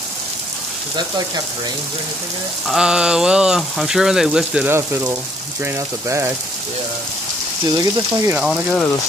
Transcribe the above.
Does that like have drains or anything in it? Well, I'm sure when they lift it up, it'll drain out the back. Yeah. Dude, look at the fucking, I want to go to the